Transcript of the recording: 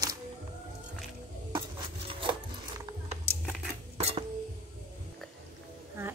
Nah,